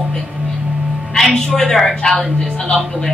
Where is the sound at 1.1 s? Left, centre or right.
Centre.